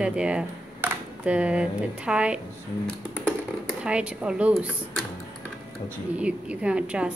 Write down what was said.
The tight or loose. You can adjust.